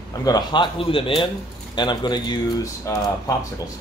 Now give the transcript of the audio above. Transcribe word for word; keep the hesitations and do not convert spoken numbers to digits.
I'm gonna hot glue them in, and I'm gonna use, uh, popsicle sticks.